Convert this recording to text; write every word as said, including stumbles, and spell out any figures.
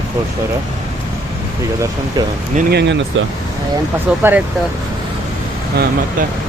ತೋರ್ಸೋರು. ಈಗ ದರ್ಶನ. ನಿನ್ಗೆ ಹೆಂಗೆ ಅನ್ನಿಸ್ತು? ಏನಪ್ಪ, ಸೂಪರ್ ಇತ್ತು. ಹಾಂ, ಮತ್ತೆ?